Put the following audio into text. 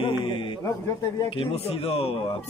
Que hemos sido.